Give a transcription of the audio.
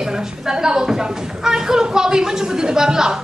Aspettate che 'o chiammo. Ah, eccolo qua, voi non ci potete parlare.